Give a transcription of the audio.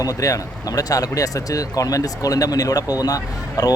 മുദ്രയാണ്. നമ്മുടെ Chalakudy SH convent സ്കൂളിന്റെ മുന്നിലൂടെ പോകുന്ന.